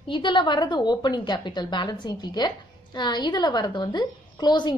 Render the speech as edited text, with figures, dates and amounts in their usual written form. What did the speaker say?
இதில் வர்றது opening capital balancing figure, இதில் வர்றது வந்து க்ளோசிங்.